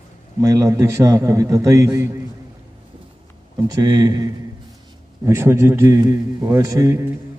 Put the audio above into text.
महिला अध्यक्षा कविताताई, आमचे विश्वजितजी कुवाशी.